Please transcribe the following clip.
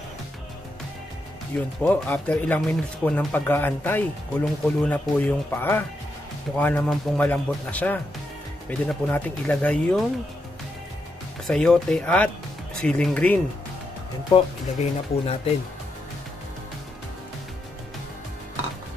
Yun po, after ilang minutes po ng pag-aantay, kulong-kulo na po yung paa. Mukha naman pong malambot na siya. Pwede na po natin ilagay yung sayote at siling green. Yan po, ilagay na po natin.